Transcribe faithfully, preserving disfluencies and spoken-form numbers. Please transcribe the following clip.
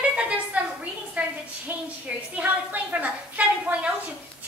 Notice that there's some readings starting to change here. You see how it's going from a seven point oh to